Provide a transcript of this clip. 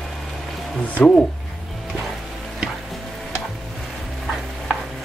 So.